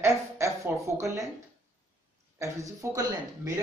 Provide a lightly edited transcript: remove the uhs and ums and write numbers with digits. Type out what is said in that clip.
F for focal length, F is the focal length.